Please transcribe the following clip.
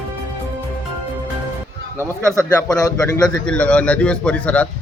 नमस्कार, सध्या आपण आहोत गडहिंग्लज येथील नदीवेस परिसरात.